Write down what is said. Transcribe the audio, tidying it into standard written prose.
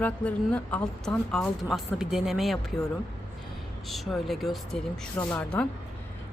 Yapraklarını alttan aldım. Aslında bir deneme yapıyorum. Şöyle göstereyim şuralardan.